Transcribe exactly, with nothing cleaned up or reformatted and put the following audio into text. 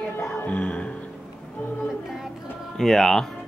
Mm. Yeah.